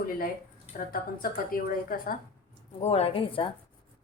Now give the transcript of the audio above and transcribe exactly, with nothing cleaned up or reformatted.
ठेवलेला आहे. तर आता आपण चपाती एवढा एक असा गोळा घ्यायचा.